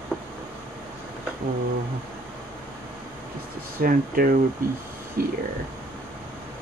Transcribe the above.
So, just the center would be here.